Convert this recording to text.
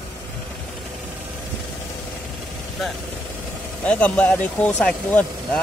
Đấy, gầm bệ thì khô sạch luôn. Đấy.